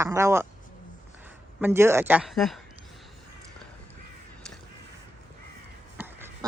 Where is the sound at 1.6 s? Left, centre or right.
Centre.